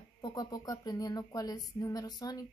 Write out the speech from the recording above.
Poco a poco aprendiendo cuáles números son.